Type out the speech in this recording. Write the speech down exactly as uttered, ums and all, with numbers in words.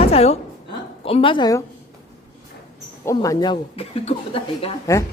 맞아요? 어? 꽃 맞아요? 꽃 맞냐고. 꽃 아이가? 예?